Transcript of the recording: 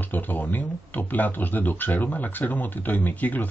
του ορθογωνίου, το πλάτος δεν το ξέρουμε, αλλά ξέρουμε ότι το ημικύκλιο